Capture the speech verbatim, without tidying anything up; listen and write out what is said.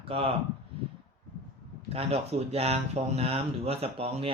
ก็ การออกสูตรยางฟองน้ำหรือว่าสปองเนี่ย